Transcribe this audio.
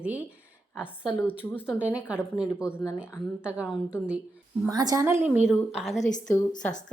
ఇది అస్సలు చూస్తుంటేనే కడుపు నిండిపోతుందని అంతగా ఉంటుంది. మా ఛానల్ని మీరు ఆదరిస్తూ సబ్స్క్రైబ్.